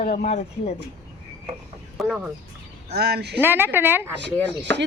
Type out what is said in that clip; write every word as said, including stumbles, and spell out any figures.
মারে খেলে দিই। নেন একটা নেন।